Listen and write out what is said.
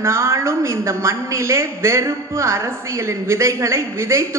நாளும் இந்த மண்ணிலே வெறுப்பு அரசியலின் விதைகளை விதைத்து.